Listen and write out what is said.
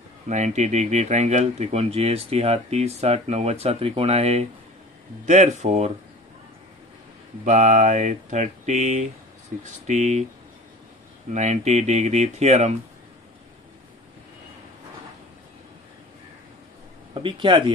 90 degree triangle. त्रिकोण GST हा 30 60 90चा त्रिकोण आहे. Therefore by 30 60 90 degree theorem, अभी क्या दिया?